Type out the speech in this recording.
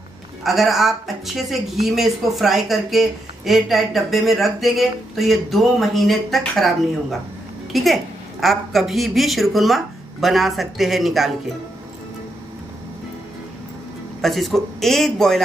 अगर आप अच्छे से घी में इसको फ्राई करके एयर टाइट डब्बे में रख देंगे तो ये 2 महीने तक ख़राब नहीं होगा। ठीक है, आप कभी भी शीरखुरमा बना सकते हैं निकाल के। बस इसको एक बॉयल।